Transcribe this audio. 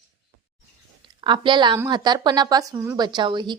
आपल्याला म्हातारपणापासून बचावही.